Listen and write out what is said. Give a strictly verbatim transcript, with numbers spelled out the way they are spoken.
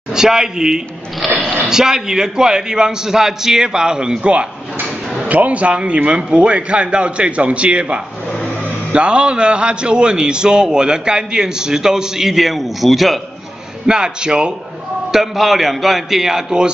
下一题，下一题的怪的地方是它接法很怪，通常你们不会看到这种接法。然后呢，他就问你说，我的干电池都是一点五伏特，那求灯泡两端的电压多。